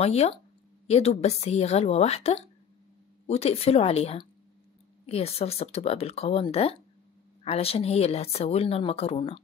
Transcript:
مية يا دوب بس هي غلوة واحدة وتقفلوا عليها. هي الصلصة بتبقى بالقوام ده علشان هي اللي هتسوي لنا المكرونة.